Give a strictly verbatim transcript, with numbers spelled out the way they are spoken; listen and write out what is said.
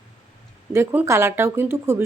দেখুন, কালারটাও কিন্তু খুবই।